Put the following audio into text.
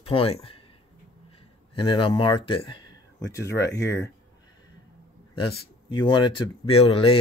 Point, and then I marked it, which is right here. That's, you want it to be able to lay.